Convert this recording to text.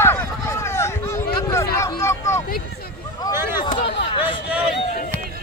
Thank you, Saki. Thank you, Saki. Thank you so much.